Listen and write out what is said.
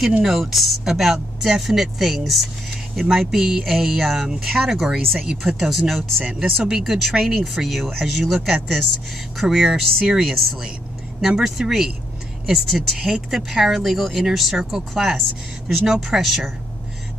Notes about definite things. It might be a categories that you put those notes in. This will be good training for you as you look at this career seriously. Number 3 is to take the Paralegal Inner Circle class. There's no pressure.